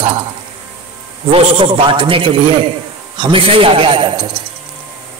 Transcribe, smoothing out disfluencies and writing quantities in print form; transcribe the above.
था, वो उसको बांटने के लिए हमेशा ही आगे आ जाते थे।